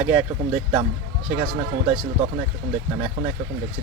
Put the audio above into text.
আগে একরকম দেখতাম, শেখ হাসিনা ক্ষমতায় ছিল তখন একরকম দেখতাম, এখন একরকম দেখছি।